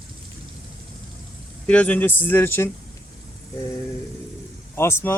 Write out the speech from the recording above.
Biraz önce sizler için asma.